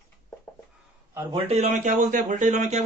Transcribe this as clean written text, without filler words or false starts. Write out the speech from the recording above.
और voltage law में क्या बोलते हैं, वोल्टेज लॉ में क्या?